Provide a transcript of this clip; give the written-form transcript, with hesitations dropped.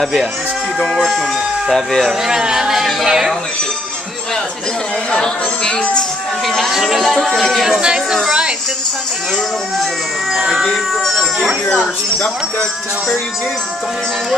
Sabia. This key don't work no more. Sabia. Here we went to the Golden Gate Bridge. It was nice and bright and sunny. I gave your that spare you gave don't even work.